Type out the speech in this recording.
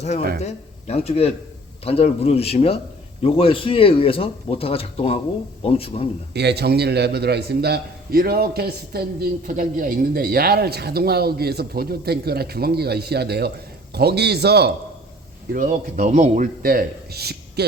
사용할 때 양쪽에 단자를 물어주시면 요거의 수위에 의해서 모터가 작동하고 멈추고 합니다. 예, 정리를 해보도록 하겠습니다. 이렇게 스탠딩 포장기가 있는데 야를 자동화하기 위해서 보조 탱크나 규방기가 있어야 돼요. 거기서 이렇게 넘어올 때 쉽게.